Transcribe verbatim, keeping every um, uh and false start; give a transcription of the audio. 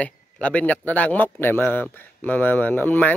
Là bên Nhật nó đang móc để mà mà mà, mà nó máng.